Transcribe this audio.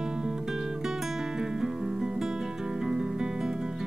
(no speech)